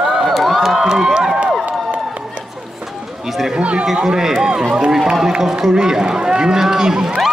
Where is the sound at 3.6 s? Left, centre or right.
Right.